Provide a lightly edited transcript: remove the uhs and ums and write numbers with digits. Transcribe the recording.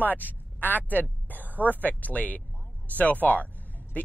Much acted perfectly so far. The